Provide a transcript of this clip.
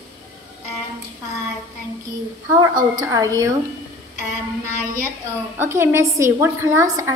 I'm fine, thank you. How old are you? I'm 9 years old. Okay, Messi, what class are